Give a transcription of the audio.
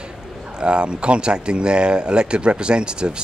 Contacting their elected representatives.